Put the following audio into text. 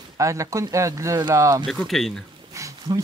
Ah, de la La cocaïne. Oui.